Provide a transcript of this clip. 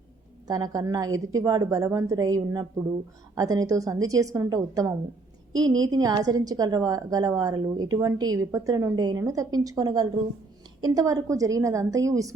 తనకన్నా ఎదుటివాడు బలవంతుడై ఉన్నప్పుడు అతనితో సంధి చేసుకొనుట ఉత్తమము. ఈ నీతిని ఆచరించగలవారలు ఎటువంటి విపత్తుల నుండి అయినను తప్పించుకొనగలరు. ఇంతవరకు జరిగినదంతయు.